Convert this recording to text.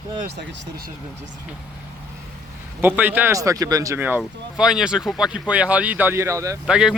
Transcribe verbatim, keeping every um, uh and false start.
Też takie cztery sześć będzie zrobił. Popej też takie będzie miał. Fajnie, że chłopaki pojechali, dali radę. Tak jak